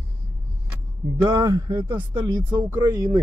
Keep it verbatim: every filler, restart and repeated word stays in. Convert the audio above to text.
Да, это столица Украины.